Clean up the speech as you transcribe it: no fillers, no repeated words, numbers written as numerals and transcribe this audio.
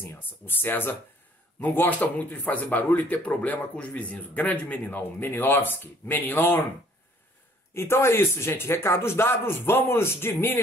O César não gosta muito de fazer barulho e ter problema com os vizinhos. Grande meninão, Meninovski, Meninon. Então é isso, gente. Recados dados, vamos de mini.